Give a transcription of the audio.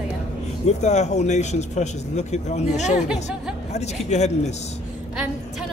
Yeah. With the whole nation's pressures looking on your shoulders, how did you keep your head in this? 10.